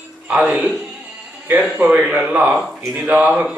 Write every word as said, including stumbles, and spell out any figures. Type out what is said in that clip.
அதில் கேட்பவைகளெல்லாம் இனிதாக.